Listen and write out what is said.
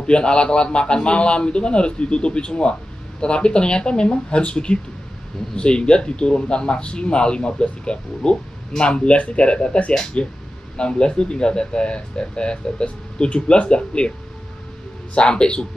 Kemudian alat-alat makan malam itu kan harus ditutupi semua. Tetapi ternyata memang harus begitu. Sehingga diturunkan maksimal 15.30, 16 itu garek tetes ya. 16 itu tinggal tetes, tetes, tetes. 17 udah clear. Sampai subuh.